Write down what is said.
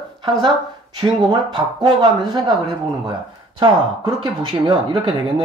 항상 주인공을 바꿔가면서 생각을 해보는 거야. 자, 그렇게 보시면 이렇게 되겠네요.